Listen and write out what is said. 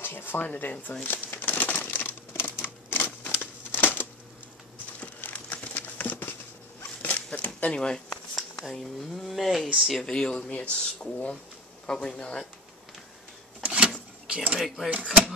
Can't find the damn thing. But anyway, you may see a video of me at school. Probably not. Can't make my cup.